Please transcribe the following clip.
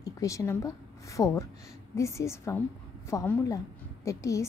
Equation number 4. This is from formula, that is.